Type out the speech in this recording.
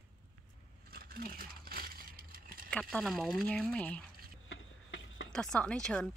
នេះកាត់តល្មមញ៉ាំហ៎តសក់នេះច្រើន។